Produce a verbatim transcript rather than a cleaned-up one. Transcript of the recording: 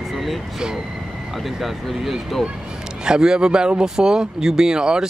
You feel me? So I think that really is dope. Have you ever battled before? You being an artist?